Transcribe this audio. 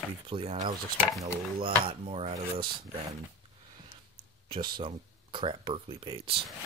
To be completely honest, I was expecting a lot more out of this than just some crap Berkley baits.